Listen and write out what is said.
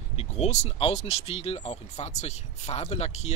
Die großen Außenspiegel, auch in Fahrzeugfarbe lackiert.